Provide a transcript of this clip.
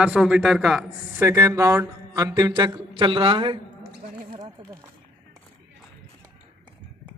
400 metre का second round अंतिम चक्र चल रहा है।